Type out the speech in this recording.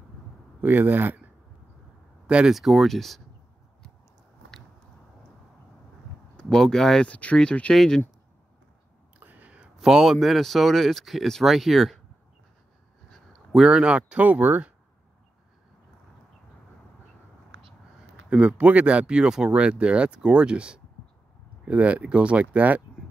Look at that. That is gorgeous. Well, guys, the trees are changing. Fall in Minnesota is right here. We're in October. And look at that beautiful red there. That's gorgeous. Look at that. It goes like that.